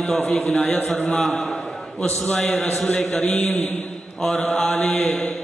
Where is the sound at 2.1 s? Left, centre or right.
Left.